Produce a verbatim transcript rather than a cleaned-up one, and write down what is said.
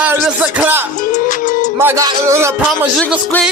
It's a clock. My God, I promise you can squeeze.